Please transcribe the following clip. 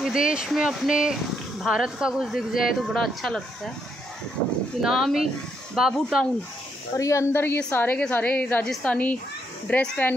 विदेश में अपने भारत का कुछ दिख जाए तो बड़ा अच्छा लगता है। नाम ही बाबू टाउन, और ये अंदर ये सारे के सारे राजस्थानी ड्रेस पहन।